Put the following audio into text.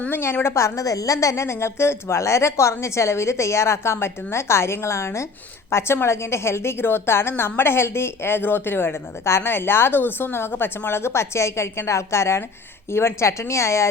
ഞാനിവിടെ പറഞ്ഞതെല്ലാം തന്നെ നിങ്ങൾക്ക് വളരെ കുറഞ്ഞ ചിലവിൽ തയ്യാറാക്കാൻ പറ്റുന്ന കാര്യങ്ങളാണ്. പച്ചമുളകിന്റെ ഹെൽത്തി ഗ്രോത്താണ് നമ്മുടെ ഹെൽത്തി ഗ്രോത്തിന് വേണ്ടുന്നത്. കാരണം എല്ലാ ദിവസവും നമുക്ക് പച്ചമുളക് പച്ചയായി കഴിക്കേണ്ട ആൾക്കാരാണ്. ഈവൻ ചട്ടണി ആയാലും.